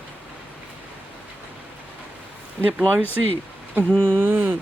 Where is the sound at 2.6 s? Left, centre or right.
Right.